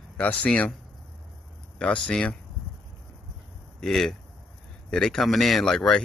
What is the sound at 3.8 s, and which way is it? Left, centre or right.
Speech, centre.